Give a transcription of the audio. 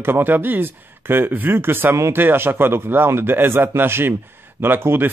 Commentaires disent que vu que ça montait à chaque fois, donc là on est de Ezrat Nashim, dans la cour des